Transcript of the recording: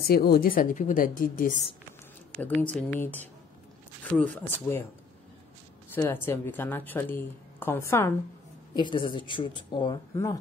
Say, oh, these are the people that did this. We're going to need proof as well, so that we can actually confirm if this is the truth or not.